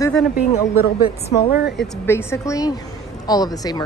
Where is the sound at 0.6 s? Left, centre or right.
Centre.